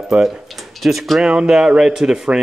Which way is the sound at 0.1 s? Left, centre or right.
Centre.